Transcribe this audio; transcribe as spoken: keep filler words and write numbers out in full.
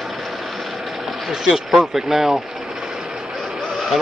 It's just perfect now.